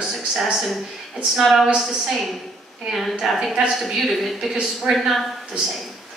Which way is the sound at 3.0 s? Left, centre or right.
Centre.